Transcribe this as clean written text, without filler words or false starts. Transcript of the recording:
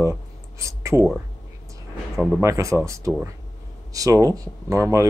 store, from the Microsoft Store. So normally